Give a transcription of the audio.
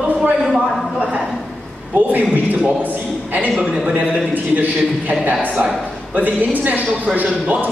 Before I move on, go ahead. Both a weak democracy and a benevolent dictatorship can backslide, but the international pressure not to